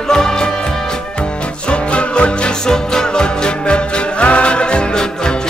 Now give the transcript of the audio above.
Land. Zotte lotje, zotte lotje, met de haren in een dotje.